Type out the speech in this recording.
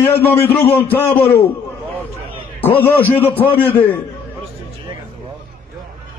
Jednom i drugom taboru. Ko dođe do pobjede?